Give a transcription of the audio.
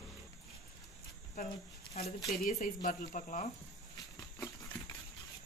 பாருங்க, அடுத்து பெரிய சைஸ் பாட்டில் பார்க்கலாம்.